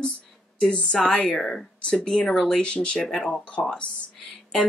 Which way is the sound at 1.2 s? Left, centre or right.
Left.